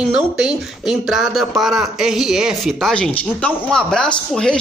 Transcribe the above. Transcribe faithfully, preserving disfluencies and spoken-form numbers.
Não tem entrada para R F, tá, gente? Então, um abraço pro Reginaldo.